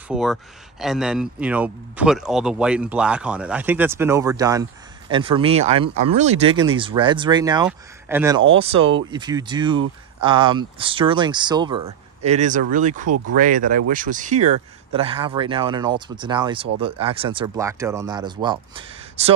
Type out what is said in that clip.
And then, you know, put all the white and black on it. I think that's been overdone. And for me, I'm really digging these reds right now. And then also, if you do sterling silver, it is a really cool gray that I wish was here that I have right now in an Ultimate Denali. So all the accents are blacked out on that as well. So.